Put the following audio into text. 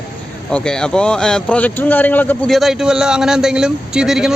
Okay, അപ്പോൾ പ്രൊജക്ടറും കാര്യങ്ങളൊക്കെ പുതിയതായിട്ട് വല്ല അങ്ങനെ എന്തെങ്കിലും ചെയ്തിരിക്കുന്നത്?